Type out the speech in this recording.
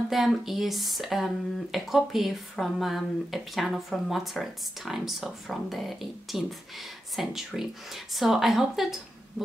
Of them is a copy from a piano from Mozart's time, so from the 18th century. So I hope that